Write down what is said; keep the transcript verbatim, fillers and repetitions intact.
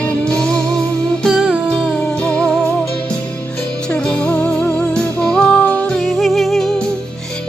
눈들어.